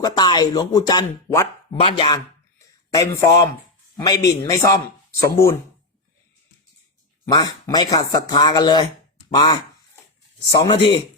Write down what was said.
กระต่ายหลวงปู่จันทร์วัดบ้านยาง เต็มฟอร์ม ไม่บิ่นไม่ซ่อม สมบูรณ์ มา ไม่ขัดศรัทธากันเลย มา2 นาที